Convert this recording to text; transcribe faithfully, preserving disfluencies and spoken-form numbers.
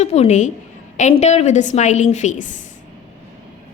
Pune entered with a smiling face.